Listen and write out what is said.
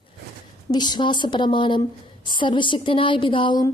വിശ്വാസ പ്രമാണം. സർവശക്തനായ പിതാവും.